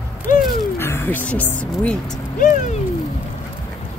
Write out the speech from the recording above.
Oh, she's sweet.